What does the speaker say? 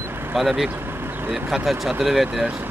Bana bir Katar çadırı verdiler.